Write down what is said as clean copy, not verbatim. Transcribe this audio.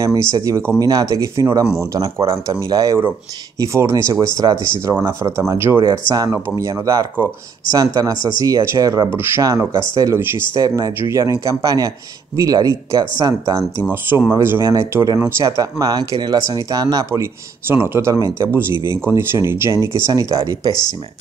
Amministrative combinate che finora ammontano a 40.000 euro. I forni sequestrati si trovano a Frattamaggiore, Arzano, Pomigliano d'Arco, Santa Anastasia, Cerra, Brusciano, Castello di Cisterna e Giugliano in Campania, Villa Ricca, Sant'Antimo, Somma Vesuviana e Torre Annunziata, ma anche nella sanità a Napoli sono totalmente abusivi e in condizioni igieniche e sanitarie pessime.